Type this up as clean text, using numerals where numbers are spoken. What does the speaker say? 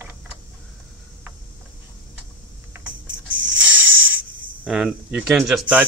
And you can just